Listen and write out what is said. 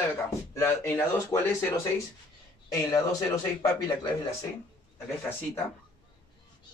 Acá. En la 2, ¿cuál es? 06. En la 206, papi, la clave es la C. Acá es casita.